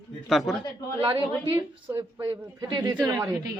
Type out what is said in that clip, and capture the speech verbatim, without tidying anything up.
তারপরে? লাড়ি বুটি ফেটে দিয়েছিল মারি।